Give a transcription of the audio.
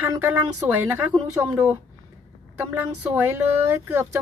พันธุ์กำลังสวยนะคะ คุณผู้ชมดู กำลังสวยเลยเกือบจะ